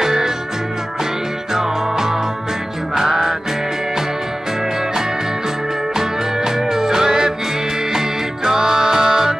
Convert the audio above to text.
Please don't mention my name. So if you talk